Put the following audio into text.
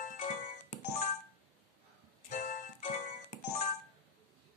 (no speech)